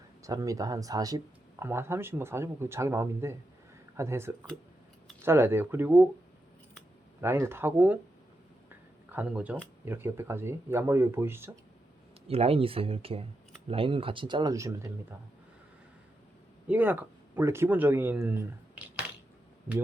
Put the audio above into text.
자릅니다. 한 40, 아마 한 30, 뭐 45, 그 자기 마음인데 한 해서 잘라야 돼요. 그리고 라인을 타고 가는 거죠. 이렇게 옆에까지. 이 앞머리 보이시죠? 이 라인이 있어요. 이렇게 라인은 같이 잘라주시면 됩니다. 이게 그냥 원래 기본적인.